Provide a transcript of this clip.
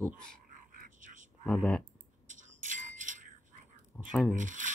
Oops. My bad. Oh, finally.